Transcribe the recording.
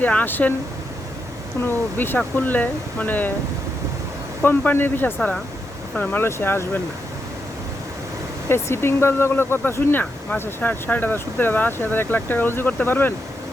আসেন কোনো ভিসা খুললে, মানে কোম্পানির ভিসা ছাড়া আপনারা মালয়েশিয়া আসবেন না। এই সিটিং বাজারগুলোর কথা শুন না, মাসে 60,000, 70,000, 80,000, 1 লাখ টাকা রুজি করতে পারবেন।